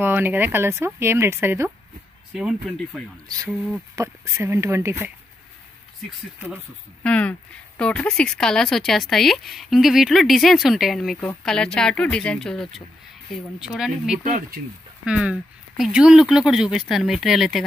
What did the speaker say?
బాగున్నాయి కదా కలర్స్. ఏం రేట్ సార్ ఇది? 725 only. Super, 725. 6 6 colours వస్తుంది. టోటల్గా 6 కలర్స్ వచ్చేస్తాయి. ఇంక వీటిలో డిజైన్స్ ఉంటాయండి మీకు. Colour chart, design చూడొచ్చు. ఇదిగోండి చూడండి మీకు. అది చిన్న బుట్ట. మీకు జూమ్ లుక్లో కూడా చూపిస్తాను మెటీరియల్ అయితే.